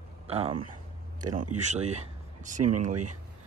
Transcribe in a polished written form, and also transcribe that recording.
They don't usually seemingly